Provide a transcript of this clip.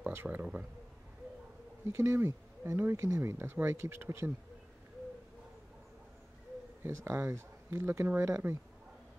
Bust right open. He can hear me. I know he can hear me. That's why he keeps twitching. His eyes. He's looking right at me.